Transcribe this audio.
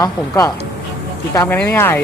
ผมก็ ติดตามกันง่ายๆ